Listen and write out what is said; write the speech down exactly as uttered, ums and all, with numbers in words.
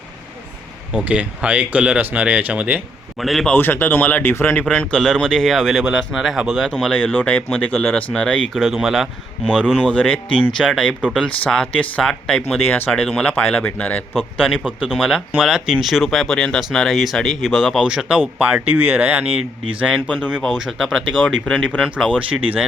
Okay, हा एक colour असणार आहे याच्यामध्ये. मंडळी, पाहू शकता, तुम्हाला डिफरंट डिफरंट कलरमध्ये हे अवेलेबल असणार आहे. हा बघा, तुम्हाला येलो टाईपमध्ये कलर असणार आहे. इकडं तुम्हाला मरून वगैरे तीन चार टाईप, टोटल सहा ते सात टाईपमध्ये ह्या साड्या तुम्हाला पाहायला भेटणार आहेत. फक्त आणि फक्त तुम्हाला तुम्हाला तीनशे रुपयापर्यंत असणार आहे ही साडी. ही बघा, पाहू शकता, पार्टी वेअर आहे आणि डिझाईन पण तुम्ही पाहू शकता. प्रत्येकावर डिफरंट डिफरंट फ्लॉवर्सची डिझाईन.